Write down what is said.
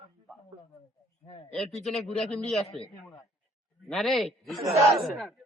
এর পিছনে গুড়া চিংড়ি আছে না রে?